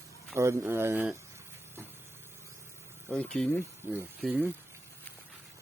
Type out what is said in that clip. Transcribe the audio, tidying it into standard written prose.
ต้นอะไรเนี่ย ต้นขิง ขิง